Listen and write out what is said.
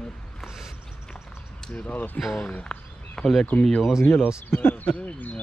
Geht alles voll hier. Oh, lecco mio, was ist denn hier los? Ja, deswegen, ja.